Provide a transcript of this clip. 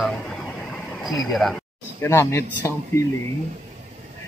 Key dira. Kanamit sa feeling.